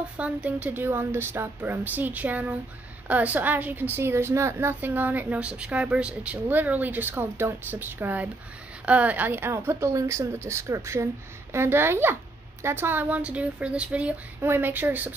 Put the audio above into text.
Fun thing to do on the StopperMC channel. So as you can see, there's nothing on it, no subscribers. It's literally just called Don't Subscribe. I'll put the links in the description. And yeah, that's all I wanted to do for this video. Anyway, make sure to subscribe.